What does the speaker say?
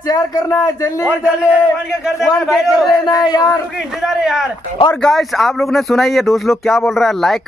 Share करना है, जल्दी जल्दी 1K कर लेना है यार। इंतजार है यार। और गाइस, आप लोग ने सुना ही है दोस्त लोग क्या बोल रहा है, लाइक।